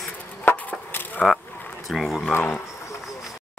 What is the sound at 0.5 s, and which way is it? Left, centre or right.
Chop, left.